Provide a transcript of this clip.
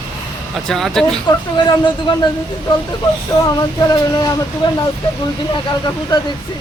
আচ্ছা আচ্ছা, কি কষ্ট করে আমরা দোকানটা দিচ্ছি, চলতে কষ্ট। আমার ছেলে মেয়ে, আমার দোকানটা আজকে খুলছি না, কালকে পূজা দেখছি।